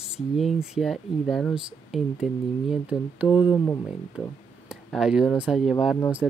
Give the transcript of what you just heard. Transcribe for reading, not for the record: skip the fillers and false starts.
Ciencia y danos entendimiento en todo momento. Ayúdanos a llevarnos de